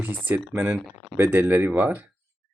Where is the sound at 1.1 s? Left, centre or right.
Right.